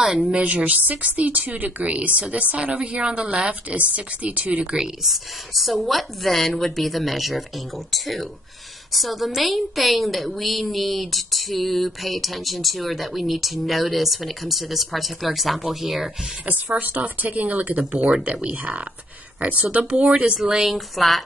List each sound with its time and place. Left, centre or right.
0.0 s speech: centre
0.3 s a woman's voice: right
2.0 s a woman's voice: right
3.0 s speech: right
3.3 s a woman's voice: right
4.6 s a woman's voice: right
5.0 s a woman's voice: centre
16.8 s a woman's voice: right
17.9 s a woman's voice: right
18.5 s a woman's voice: right
19.7 s a woman's voice: right
20.7 s a woman's voice: centre